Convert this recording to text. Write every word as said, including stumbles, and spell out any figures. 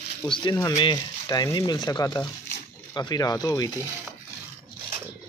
उस दिन हमें टाइम नहीं मिल सका था, काफ़ी रात हो गई थी।